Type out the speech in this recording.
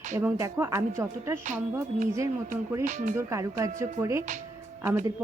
এবং দেখো আমি যতটা সম্ভব নিজের মতন করে সুন্দর কারুকার্য করে আমাদের।